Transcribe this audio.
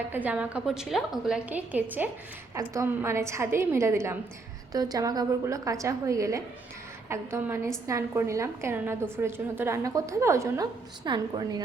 একটা জামা কাপড় ছিল, ওগুলাকে কেচে একদম মানে ছাদেই মেলে দিলাম। তো জামা কাপড়গুলো কাচা হয়ে গেলে একদম মানে স্নান করে নিলাম, কেননা দুপুরের জন্য তো রান্না করতে হবে, ওই জন্য স্নান করে নিলাম।